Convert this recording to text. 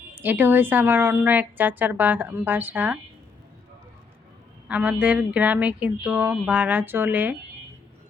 এটা হয়েছে আমার অন্য এক চাচার বাসা। আমাদের গ্রামে কিন্তু ভাড়া চলে।